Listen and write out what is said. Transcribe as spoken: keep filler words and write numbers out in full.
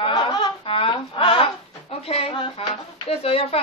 好，好，好，OK，好，这时候要放。